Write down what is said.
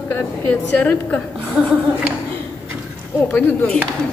Капец, вся рыбка. О, пойду домик.